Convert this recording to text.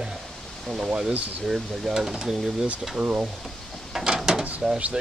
I don't know why this is here, because I was going to give this to Earl. Stash the